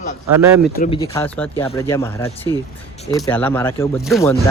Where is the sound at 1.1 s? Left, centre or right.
Centre.